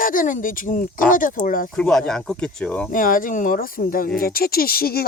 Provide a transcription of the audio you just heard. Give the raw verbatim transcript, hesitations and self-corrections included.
되는데 지금 끊어져서 올라왔습니다. 그리고 아직 안 컸겠죠. 네, 아직 멀었습니다. 예. 이제 채취 시기가.